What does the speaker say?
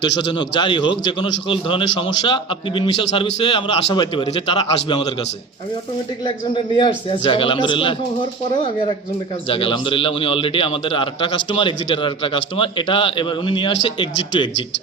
স্বজন হোক, যারই হোক, যে কোনো সকল ধরনের সমস্যা আপনি বিনমিশাল সার্ভিসে আমরা আশা পাইতে পারি যে তারা আসবে আমাদের কাছে। আমি অটোমেটিকলি একজনকে নিয়ে আসছি আজকে। যাক, আমার কাজ আলহামদুলিল্লাহ। confirm হওয়ার পরেও আমি আর একজনের কাছে যাক আলহামদুলিল্লাহ, উনি অলরেডি আমাদের আরেকটা কাস্টমার, এক্সিটের আরেকটা কাস্টমার, এটা এবার উনি নিয়ে আসছে exit two exit.